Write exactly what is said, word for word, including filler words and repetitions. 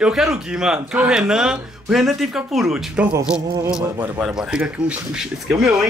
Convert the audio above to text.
Eu quero o Gui, mano. Porque o Renan, o Renan tem que ficar por último. Então vamos, vamos, vamos, vamos. Bora, bora, bora, bora. Pegar aqui um, um, esse aqui é o meu, hein?